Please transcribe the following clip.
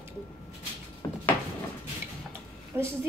This is the